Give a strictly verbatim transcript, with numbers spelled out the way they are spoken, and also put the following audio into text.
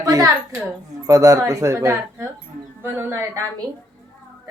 पदार्थ. Sorry, पदार्थ साहेब. पदार्थ बनवणार आहेत आम्ही.